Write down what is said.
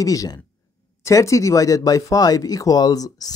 Division. 30 divided by 5 equals.